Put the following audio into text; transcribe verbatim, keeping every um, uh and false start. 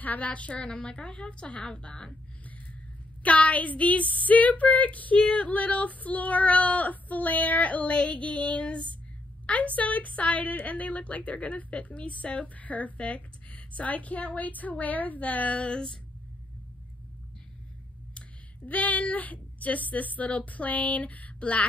Have that shirt, and I'm like, I have to have that. Guys, these super cute little floral flare leggings. I'm so excited, and they look like they're gonna fit me so perfect. So I can't wait to wear those. Then just this little plain black